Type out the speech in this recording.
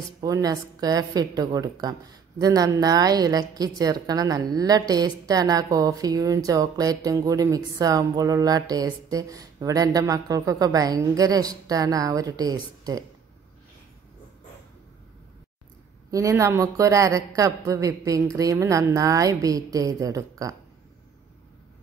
Spoon Nescafé ഇട്ട് കൊടുക്കാം. ഇത് നന്നായി ഇളക്കി ചേർക്കണം. നല്ല ടേസ്റ്റാണ് ആ കോഫിയും ചോക്ലേറ്റും കൂടി മിക്സ് ആകുമ്പോഴുള്ള ടേസ്റ്റ്. ഇവിടെ എന്റെ മക്കൾക്കൊക്കെ ഭയങ്കര ഇഷ്ടമാണ് ആ ഒരു ടേസ്റ്റ്. ഇനി നമുക്കൊരു അരക്കപ്പ് വിപ്പിംഗ് ക്രീം നന്നായി ബീറ്റ് ചെയ്തെടുക്കാം.